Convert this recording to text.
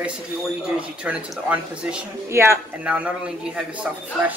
Basically, all you do is you turn it to the on position. Yeah. And now not only do you have yourself a flash.